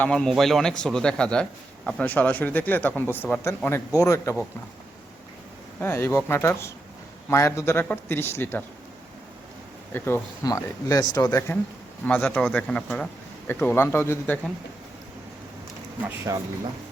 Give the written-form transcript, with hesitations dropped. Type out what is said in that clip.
আমার মোবাইলে অনেক ছোটো দেখা যায়, আপনারা সরাসরি দেখলে তখন বুঝতে পারতেন অনেক বড় একটা বকনা। হ্যাঁ, এই বকনাটার মায়ের দুধের রেকর্ড 30 লিটার। একটু লেজটাও দেখেন, মাজাটাও দেখেন আপনারা, একটু ওলানটাও যদি দেখেন, মাশাআল্লাহ।